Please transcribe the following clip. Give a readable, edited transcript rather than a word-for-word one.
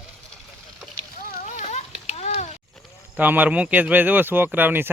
તો અમારા મુકેશભાઈ જુઓ છોકરાઓની.